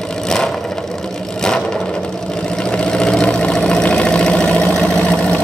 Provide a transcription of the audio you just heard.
(no speech)